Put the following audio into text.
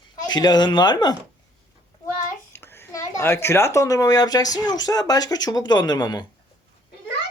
Külahın var mı? Var. Nerede? Aa, külah dondurma mı yapacaksın yoksa başka çubuk dondurma mı?